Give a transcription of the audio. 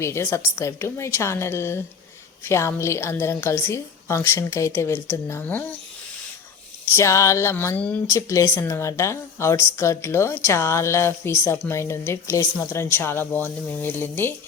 Video subscribe to my channel. Family అందరం కలిసి ఫంక్షన్కి అయితే వెళ్తున్నాము. చాలా మంచి ప్లేస్ అన్నమాట. అవుట్స్కర్ట్లో చాలా piece of mind ఉంది. ప్లేస్ మాత్రం చాలా బాగుంది. మేము వెళ్ళింది.